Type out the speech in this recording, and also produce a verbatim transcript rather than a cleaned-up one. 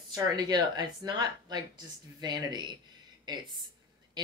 Starting to get, it's not like just vanity. It's